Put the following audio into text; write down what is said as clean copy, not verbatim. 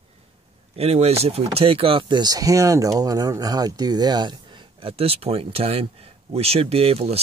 Anyways, if we take off this handle, and I don't know how to do that at this point in time, we should be able to